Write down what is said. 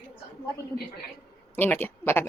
ಏನು ಮಾಡ್ತೀಯ? ಬರ್ತಾ.